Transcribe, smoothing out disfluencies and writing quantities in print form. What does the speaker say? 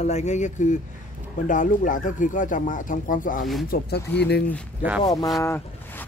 อะไรเงี้ยคือบรรดาลูกหลานก็คือก็จะมาทำความสะอาดหลุมศพสักทีนึงแล้วก็มา